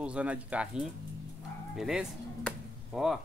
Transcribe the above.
Usando a de carrinho, beleza? Ó.